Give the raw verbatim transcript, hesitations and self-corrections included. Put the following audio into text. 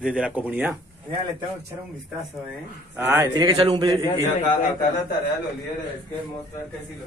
Desde la comunidad. Mira, le tengo que echar un vistazo, ¿eh? Ah, tiene que echarle un... Y acá, acá la tarea de los líderes es que mostrar que si los